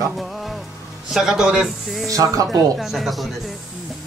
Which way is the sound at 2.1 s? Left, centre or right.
Right.